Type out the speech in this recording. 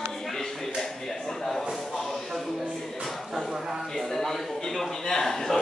Y de hecho, mira, Iluminado.